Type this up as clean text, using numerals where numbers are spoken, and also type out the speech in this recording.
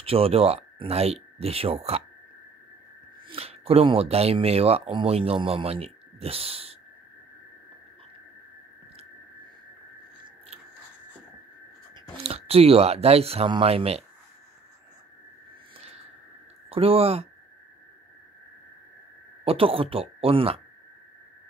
徴ではないでしょうか。これも題名は思いのままにです。次は第3枚目。これは男と女。